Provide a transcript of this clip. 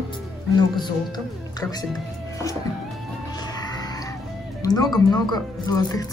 Много золота, как всегда. Много-много золотых.